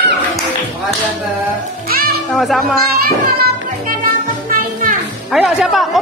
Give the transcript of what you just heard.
Sama-sama. Ayo siapa?